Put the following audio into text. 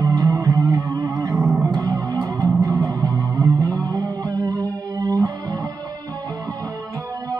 (no speech)